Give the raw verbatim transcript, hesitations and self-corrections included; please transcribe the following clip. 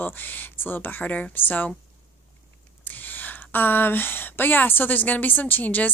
It's a little bit harder. So, um, but yeah, so there's gonna be some changes.